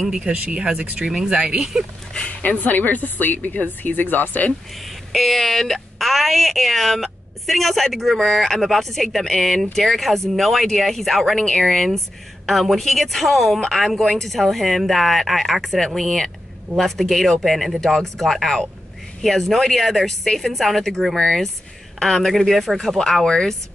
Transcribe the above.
Because she has extreme anxiety. And Sunny Bear's asleep because he's exhausted. And I am sitting outside the groomer. I'm about to take them in. Derek has no idea. He's out running errands. When he gets home, I'm going to tell him that I accidentally left the gate open and the dogs got out. He has no idea. They're safe and sound at the groomers. They're gonna be there for a couple hours.